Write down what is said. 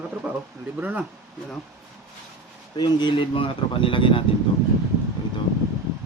Katropa, oh, libro na. Yan oh. Ito yung gilid mga katropa, nilagay natin to. Ito.